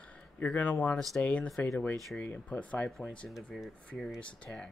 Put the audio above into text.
You're going to want to stay in the fadeaway tree and put 5 points into Furious Attack.